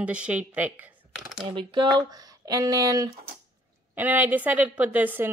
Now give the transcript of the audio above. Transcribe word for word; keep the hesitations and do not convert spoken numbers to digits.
The shade Thick. There we go. And then and then I decided to put this in.